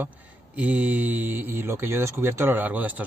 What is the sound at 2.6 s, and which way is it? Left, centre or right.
Speech, right.